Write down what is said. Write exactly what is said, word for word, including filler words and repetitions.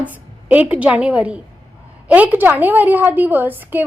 एक जानेवारी एक जानेवारी हा दिवस केवळ.